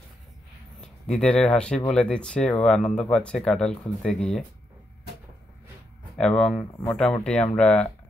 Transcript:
দিদারের হাসি বলে দিচ্ছে ও আনন্দ পাচ্ছে কাঁঠাল খুলতে গিয়ে। এবং মোটামুটি আমরা